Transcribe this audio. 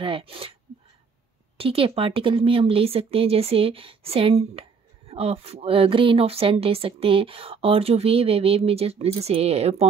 रहा है, ठीक है। पार्टिकल में हम ले सकते हैं जैसे sand of grain of sand ले सकते हैं, और जो वेव है, वेव में जैसे।